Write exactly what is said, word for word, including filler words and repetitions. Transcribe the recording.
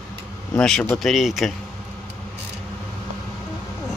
Наша батарейка.